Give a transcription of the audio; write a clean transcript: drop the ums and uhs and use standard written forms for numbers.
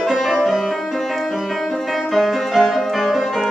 (no speech)